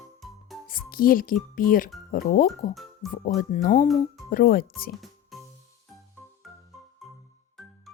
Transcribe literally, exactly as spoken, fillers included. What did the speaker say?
Скільки пір року в одному році?